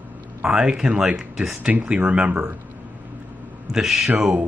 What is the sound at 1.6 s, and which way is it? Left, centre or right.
Speech, right.